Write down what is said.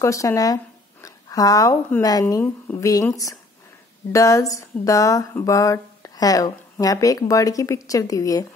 Question है, how many wings does the bird have. यहाँ पे एक बर्ड की पिक्चर दी हुई है।